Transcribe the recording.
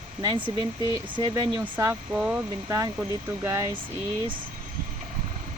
977 yung sako. Bintahan ko dito, guys, is